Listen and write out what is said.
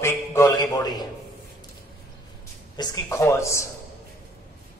Golgi body, इसकी खोज।